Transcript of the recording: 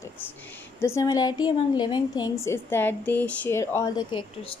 The similarity among living things is that they share all the characteristics.